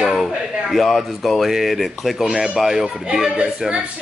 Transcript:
So y'all just go ahead and click on that bio for the D and Grace channel.